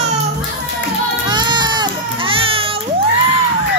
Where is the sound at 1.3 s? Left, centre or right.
Centre.